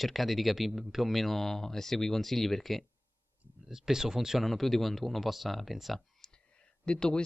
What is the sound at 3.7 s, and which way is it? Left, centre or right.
Speech, centre.